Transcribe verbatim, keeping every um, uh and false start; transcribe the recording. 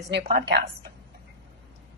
New podcast.